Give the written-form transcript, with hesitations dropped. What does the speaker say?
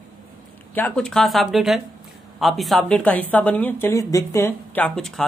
क्या कुछ खास अपडेट है, आप इस अपडेट का हिस्सा बनिए। चलिए देखते हैं क्या कुछ खास।